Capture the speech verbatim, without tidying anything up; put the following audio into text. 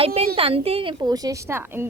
అయిపోయింది అంతే, నేను పోసేసిన.